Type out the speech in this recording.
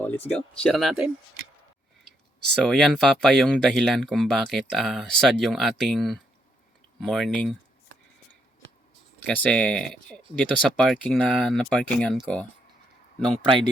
Let's go. Share natin. So yan, Papa, yung dahilan kung bakit sad yung ating morning. Kasi dito sa parking na naparkingan ko nung Friday.